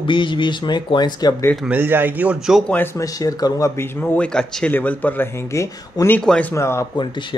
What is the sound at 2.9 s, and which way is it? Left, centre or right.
Speech, left.